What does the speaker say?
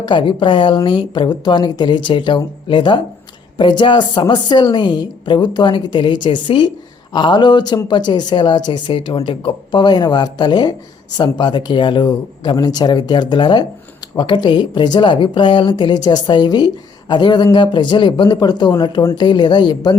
యొక్క అభిప్రాయాలని ప్రభుత్వానికి తెలియచేయటం లేదా ప్రజా సమస్యల్ని ప్రభుత్వానికి తెలియచేసి ఆలోచింపచేసేలా చేసేటువంటి గొప్పవైన వార్తలే సంపాదకీయాలు. గమనించారా విద్యార్థులారా? ఒకటి, ప్రజల అభిప్రాయాలను తెలియజేస్తాయి ఇవి. అదేవిధంగా ప్రజలు ఇబ్బంది పడుతూ ఉన్నటువంటి లేదా ఇబ్బంది